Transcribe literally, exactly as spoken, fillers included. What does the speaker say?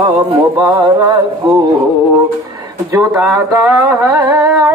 मुबारक हो। जो दादा है।